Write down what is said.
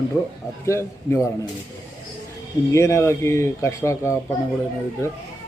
ಅದಕ್ಕೆ ನಿವಾರಣೆ ಆಗುತ್ತೆ. ನಿಮ್ಗೆ ಏನಾರು ಕಷ್ಟ ಕಾರ್ಪಣ್ಯಗಳು ಏನಾದ್ರು ಇದ್ದರೆ.